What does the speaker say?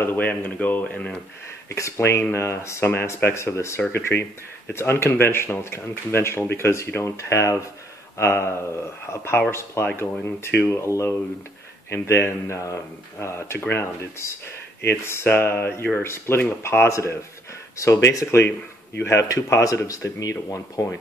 Of the way, I'm going to go and explain some aspects of the circuitry. It's unconventional. It's unconventional because you don't have a power supply going to a load and then to ground. You're splitting the positive. So basically, you have two positives that meet at one point.